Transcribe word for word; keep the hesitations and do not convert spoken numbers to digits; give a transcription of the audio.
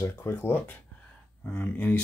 A quick look. Um, any